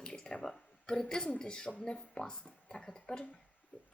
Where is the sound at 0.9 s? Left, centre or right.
Centre.